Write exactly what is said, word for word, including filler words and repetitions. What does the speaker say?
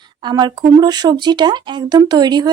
আমার কুমড়োর সবজিটা একদম তৈরি হয়ে।